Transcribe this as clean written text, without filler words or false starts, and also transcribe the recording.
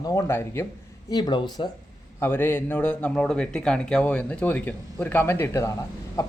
വന്നുകൊണ്ടായിരിക്കും ഈ ബ്ലൗസ് അവർ നമ്മളോട് വെട്ടി കാണിക്കാവോ എന്ന് ചോദിക്കുന്നു. ഒരു കമന്റ് ഇട്ടതാണ്.